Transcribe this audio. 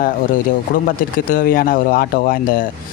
ஒரு குடும்பத்திற்கு தேவையான ஒரு ஆட்டோவாக இந்த.